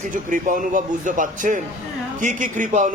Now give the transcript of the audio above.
কিছু কৃপা অনুভব বুঝতে পারছেন? কি কি কৃপা?